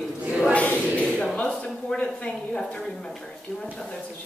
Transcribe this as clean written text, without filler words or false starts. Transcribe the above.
Do unto you. The most important thing you have to remember, do unto others as